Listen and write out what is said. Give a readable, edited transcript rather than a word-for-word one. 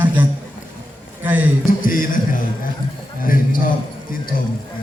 จะ ใกล้ทุกทีนะ ชอบชื่นชม